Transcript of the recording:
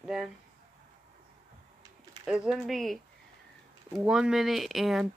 Then it's gonna be 1 minute and